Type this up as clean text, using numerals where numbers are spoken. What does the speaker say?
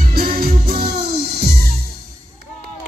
Про любовь.